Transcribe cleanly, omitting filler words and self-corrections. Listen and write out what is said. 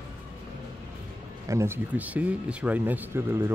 And as you can see, it's right next to the little